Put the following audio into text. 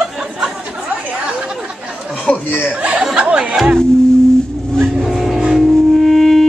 Oh yeah. Oh yeah.